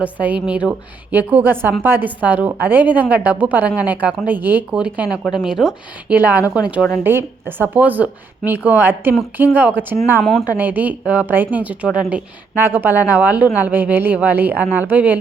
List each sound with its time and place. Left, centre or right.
0.2 s a woman's voice: centre
6.1 s a woman's voice: right
7.0 s speech: right
12.5 s speech: right